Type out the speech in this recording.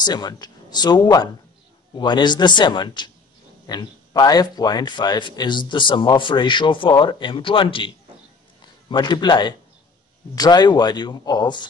Cement. So 1 is the cement and 5.5 is the sum of ratio for M20. Multiply dry volume of